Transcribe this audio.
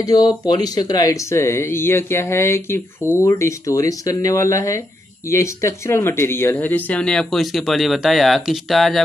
जो पॉलीसेकेराइड्स है यह क्या है कि फूड स्टोरेज करने वाला है, ये स्ट्रक्चरल मटेरियल है। जैसे हमने आपको इसके पहले बताया कि स्टार्च।